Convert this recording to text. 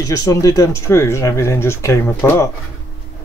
You just undid them screws and everything just came apart.